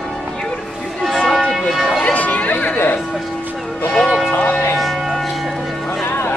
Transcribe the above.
Beautiful. You did such a good job. You made it the whole time.